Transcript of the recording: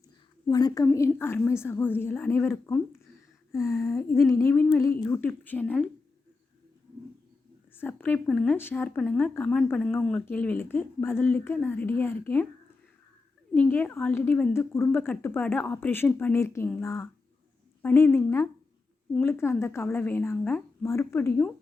வணக்கம் என் அருமை சகோதரிகள் அனைவருக்கும். இது நினைவின் வழி YouTube channel. Subscribe பண்ணுங்கள், ஷேர் பண்ணுங்கள், கமெண்ட் பண்ணுங்கள். உங்கள் கேள்விகளுக்கு பதிலுக்கு நான் ரெடியாக இருக்கேன். நீங்கள் ஆல்ரெடி வந்து குடும்ப கட்டுப்பாடு ஆப்ரேஷன் பண்ணியிருக்கீங்களா? பண்ணியிருந்தீங்கன்னா உங்களுக்கு அந்த கவலை வேணாங்க. மறுபடியும்.